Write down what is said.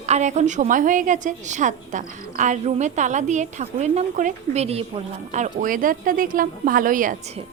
আর এখন সময় হয়ে গেছে 7টা। আর রুমে তালা দিয়ে ঠাকুরের নাম করে বেরিয়ে পড়লাম। আর ওয়েদারটা দেখলাম ভালোই আছে।